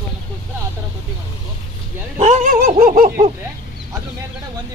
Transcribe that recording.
ಅನ್ನೋದಕ್ಕೋಸ್ಕರ ಆ ಥರ ತೊಟ್ಟಿ ಮಾಡಬೇಕು. ಎರಡು ಇಟ್ಟರೆ ಅದ್ರ ಮೇಲ್ಗಡೆ ಒಂದು.